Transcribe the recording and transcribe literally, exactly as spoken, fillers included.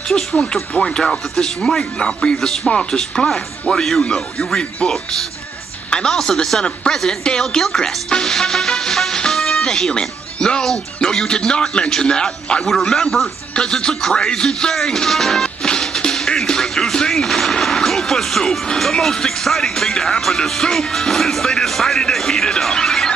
Just want to point out that this might not be the smartest plan. What do you know? You read books. I'm also the son of President Dale Gilchrist. The human. No, no, you did not mention that. I would remember, because it's a crazy thing. Introducing Koopa Soup, the most exciting thing to happen to soup since they decided to heat it up.